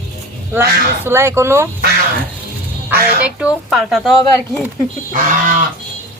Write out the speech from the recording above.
লাকড়ির চুলা এখনো, আর এটা একটু পাল্টাতে হবে আর কি।